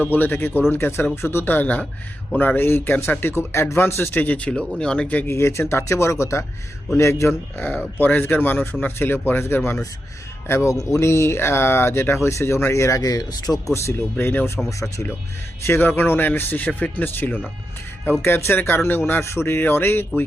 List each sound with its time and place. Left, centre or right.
0.0 s speech: left
4.1 s speech: left
5.2 s speech: left
7.5 s speech: left
13.0 s speech: left
13.8 s speech: left
15.6 s speech: left
18.2 s speech: left
19.2 s speech: left